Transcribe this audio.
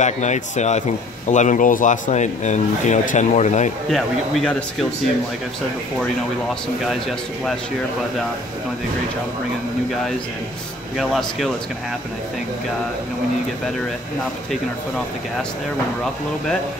Nights, I think 11 goals last night and 10 more tonight. Yeah, we got a skill team. Like I've said before, we lost some guys last year, but they did a great job of bringing in new guys, and we got a lot of skill that's going to happen. I think we need to get better at not taking our foot off the gas there when we're up a little bit.